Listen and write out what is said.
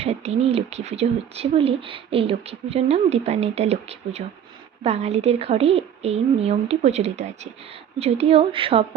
দিন এই লক্ষ্মী পুজো হচ্ছে বলে এই লক্ষ্মী পুজোর নাম দীপান্বিতা লক্ষ্মী পুজো। বাঙালিদের ঘরে এই নিয়মটি প্রচলিত আছে, যদিও সব।